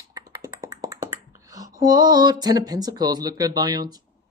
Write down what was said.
Oh, Ten of Pentacles, look at that.